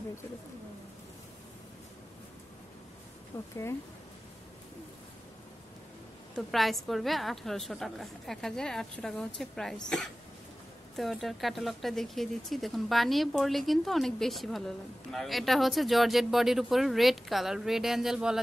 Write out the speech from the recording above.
ওকে, তো প্রাইস পড়বে 1800 টাকা, 1800 টাকা হচ্ছে প্রাইস। তো এটার ক্যাটালগটা দেখিয়ে দিচ্ছি, দেখুন বানিয়ে পরলে কিন্তু অনেক বেশি ভালো লাগে। এটা হচ্ছে জর্জেট বডির উপরে red colour, red Angel বলা।